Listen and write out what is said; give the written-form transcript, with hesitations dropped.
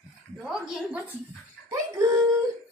Dog ಹೆಂಗ್ ಬರ್ಸಿ tiger.